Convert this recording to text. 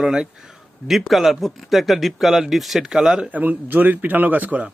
অনেক deep colour, প্রত্যেকটা deep colour, deep set colour এবং জরির পিটানো কাজ করা।